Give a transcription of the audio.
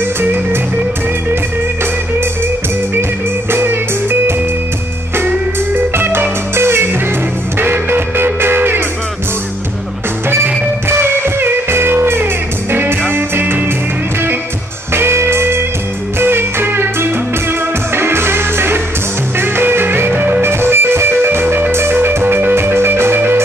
(no speech)